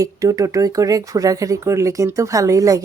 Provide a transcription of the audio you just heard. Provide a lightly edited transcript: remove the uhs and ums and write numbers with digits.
একটু টোটোয় করে ঘোরাঘুরি করলে কিন্তু ভালোই লাগে।